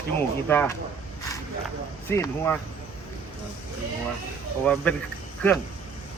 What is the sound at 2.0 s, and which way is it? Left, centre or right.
Speech, centre.